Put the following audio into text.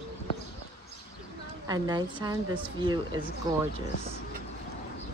At nighttime, this view is gorgeous.